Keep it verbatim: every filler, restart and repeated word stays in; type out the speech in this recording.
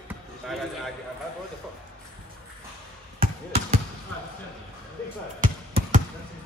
I, I, I, I, I, the fuck. Six five.